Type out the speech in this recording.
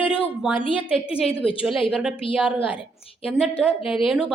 ഒരു വലിയ തെറ്റ് ചെയ്തു വെച്ചു അല്ലേ ഇവരുടെ PR-കാർ. എന്നിട്ട് രേണു.